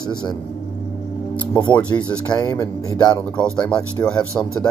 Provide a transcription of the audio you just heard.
And before Jesus came and he died on the cross, they might still have some today.